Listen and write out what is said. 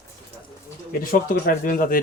এটা শক্ত করে টাইট দিবেন যাতে।